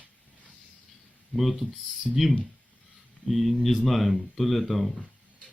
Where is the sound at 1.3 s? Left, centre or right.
Centre.